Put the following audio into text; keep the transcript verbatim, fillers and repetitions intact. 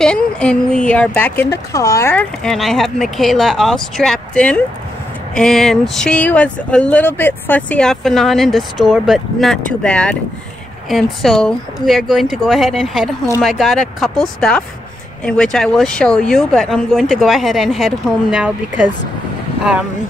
And we are back in the car, and I have Michaela all strapped in, and she was a little bit fussy off and on in the store, but not too bad. And so we are going to go ahead and head home. I got a couple stuff in which I will show you, but I'm going to go ahead and head home now because um,